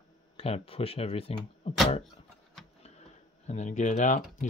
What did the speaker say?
Kind of push everything apart and then get it out. You